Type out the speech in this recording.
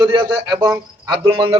আছে এবং আব্দুল মান্নান।